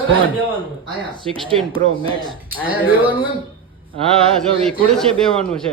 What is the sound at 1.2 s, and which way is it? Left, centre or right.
Speech, centre.